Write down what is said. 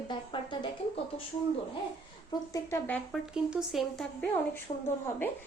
Back পার্টটা দেখেন কত সুন্দর। হ্যাঁ, প্রত্যেকটা ব্যাক পার্ট কিন্তু সেম থাকবে, অনেক সুন্দর হবে।